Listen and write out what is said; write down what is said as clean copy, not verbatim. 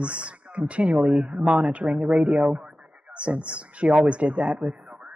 Continually monitoring the radio, since she always did that with